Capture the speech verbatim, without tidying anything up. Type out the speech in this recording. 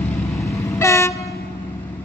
(no speech)